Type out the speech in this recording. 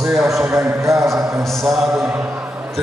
Ao chegar em casa cansada,